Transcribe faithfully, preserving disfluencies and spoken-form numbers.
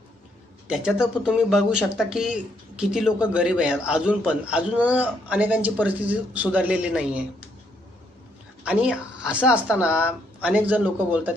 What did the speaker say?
त्याच्यात तुम्ही बघू शकता की किती लोक गरीब आहेत अजून पण, अजून अनेकांची परिस्थिती सुधारलेली नाही आहे. आणि असं असताना अनेक जण लोक बोलतात.